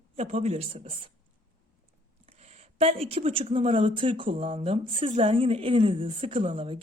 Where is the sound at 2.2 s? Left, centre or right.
Right.